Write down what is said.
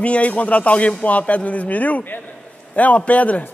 Vim aí contratar alguém pra pôr uma pedra no esmeril? Pedra? É, uma pedra.